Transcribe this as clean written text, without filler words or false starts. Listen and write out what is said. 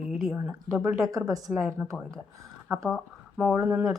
Video ആണ്. Double decker ബസ്സിലായിരുന്നു പോയത്. അപ്പോൾ മുകളിൽ നിന്ന്.